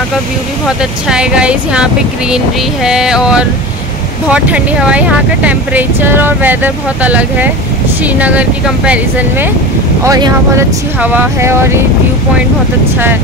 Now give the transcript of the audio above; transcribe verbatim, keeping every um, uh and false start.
यहाँ का व्यू भी बहुत अच्छा है गाइस। यहाँ पे ग्रीनरी है और बहुत ठंडी हवा है। यहाँ का टेम्परेचर और वेदर बहुत अलग है श्रीनगर की कंपैरिजन में, और यहाँ बहुत अच्छी हवा है और ये व्यू पॉइंट बहुत अच्छा है।